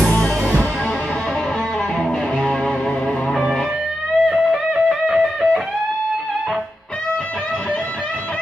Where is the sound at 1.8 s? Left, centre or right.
Centre.